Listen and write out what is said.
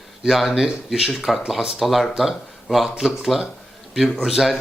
Yani yeşil kartlı hastalar da rahatlıkla bir özel